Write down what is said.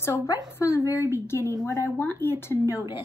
So right from the very beginning, what I want you to notice